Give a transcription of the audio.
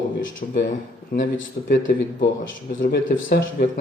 Щоб не відступити від Бога, щоб зробити все, щоб як.